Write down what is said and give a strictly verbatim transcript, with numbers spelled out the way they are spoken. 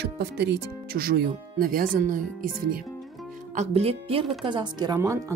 Повторить чужую, навязанную извне. «Акбилек» – первый казахский роман.